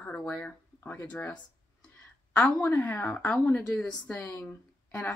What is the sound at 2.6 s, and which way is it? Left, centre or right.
A woman's voice, left.